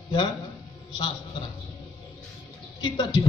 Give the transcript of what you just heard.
Dan sastra. Kita di